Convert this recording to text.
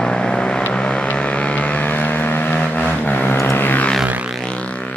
(no speech)